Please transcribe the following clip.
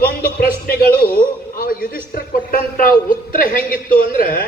ಒಂದು ಪ್ರಶ್ನೆಗಳು ಆ ಯುಧಿಷ್ಠಿರ ಕೊಟ್ಟಂತ ಉತ್ತರ ಹೆಂಗಿತ್ತು ಅಂದ್ರೆ.